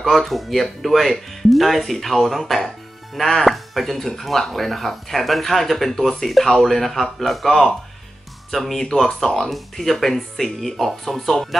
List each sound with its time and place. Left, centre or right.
0.0 s speech: centre